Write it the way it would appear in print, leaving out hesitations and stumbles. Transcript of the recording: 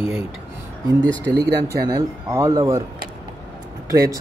In this Telegram channel, all our trades